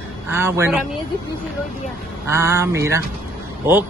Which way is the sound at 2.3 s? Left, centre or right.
Centre.